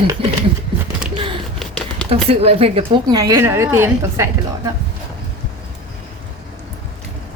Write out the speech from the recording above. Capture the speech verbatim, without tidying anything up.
ต้องซื้อไว้เป็นกระปุกไงเลยเนาะเด้อตีมันต้องใส่ตลอดเนาะ